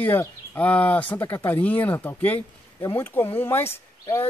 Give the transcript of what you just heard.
a Santa Catarina, tá ok? É muito comum, mas